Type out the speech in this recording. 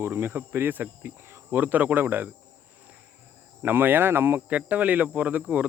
ஒரு மிகப்பெரிய சக்தி, ஒருத்தரை கூட விடாது. நம்ம ஏன்னா நம்ம கெட்ட வழியில் போகிறதுக்கு.